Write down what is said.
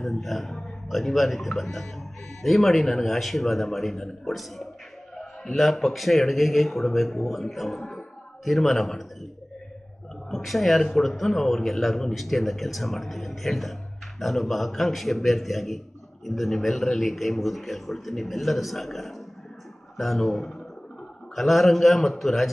ಅಂತ ಅನಿವಾರ್ಯತೆ ಬಂದಾಗ ದಯಮಾಡಿ ನನಗೆ ಆಶೀರ್ವಾದ ಮಾಡಿ ನನಗೆ ಕೊಡಿಸಿ. ಇಲ್ಲ ಪಕ್ಷ ಎಡಗೈಗೆ ಕೊಡಬೇಕು ಅಂತ ಒಂದು ತೀರ್ಮಾನ ಮಾಡಿದಲ್ಲಿ ಪಕ್ಷ ಯಾರಿಗೆ ಕೊಡುತ್ತೋ ನಾವು ಅವ್ರಿಗೆಲ್ಲರಿಗೂ ನಿಷ್ಠೆಯಿಂದ ಕೆಲಸ ಮಾಡ್ತೀವಿ ಅಂತ ಹೇಳ್ತಾರೆ. ನಾನೊಬ್ಬ ಆಕಾಂಕ್ಷಿ ಅಭ್ಯರ್ಥಿಯಾಗಿ ಇಂದು ನಿಮ್ಮೆಲ್ಲರಲ್ಲಿ ಕೈ ಮುಗಿದು ಕೇಳ್ಕೊಳ್ತೀನಿ, ನಿಮ್ಮೆಲ್ಲರ ಸಹಕಾರ. ನಾನು ಕಲಾರಂಗ ಮತ್ತು ರಾಜ.